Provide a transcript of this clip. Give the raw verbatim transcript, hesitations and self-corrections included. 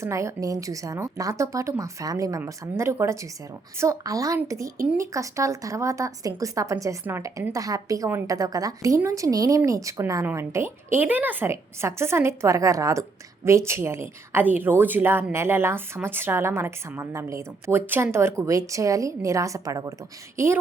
ఉన్నాయో నేను చూశాను. నాతో పాటు మా ఫ్యామిలీ మెంబర్స్ అందరూ కూడా చూశారు. సో అలాంటిది ఇన్ని కష్టాల తర్వాత శంకుస్థాపన చేస్తున్నాం అంటే ఎంత హ్యాపీగా ఉంటుందో కదా. దీని నుంచి నేనేం నేర్చుకున్నాను అంటే, ఏదైనా సరే సక్సెస్ అనేది త్వరగా రాదు, వెయిట్ చేయాలి. అది రోజుల, నెలల, సంవత్సరాల మనకి సంబంధం లేదు. వచ్చేంత వరకు వెయిట్ చేయాలి, నిరాశ పడకూడదు. ఈ.